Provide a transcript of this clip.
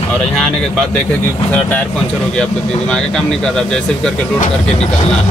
और यहाँ आने के बाद देखे कि सारा टायर पंचर हो गया, अब तो दिमाग काम नहीं कर रहा, जैसे भी करके लोड करके निकलना है।